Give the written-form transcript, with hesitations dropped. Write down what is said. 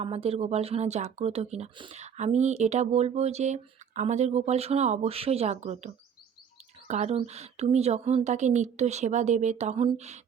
আমাদের গোপাল সোনা জাগ্রত কিনা। আমি এটা বলবো যে আমাদের গোপাল সোনা অবশ্যই জাগ্রত, কারণ তুমি যখন তাকে নিত্য সেবা দেবে তখন।